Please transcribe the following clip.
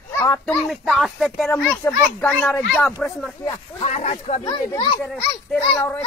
तुम इतना आस्ते तेरा मुख से बहुत गन्ना रे, जा ब्रश मार के आ। आज कभी नहीं भेजी तेरे लाओ।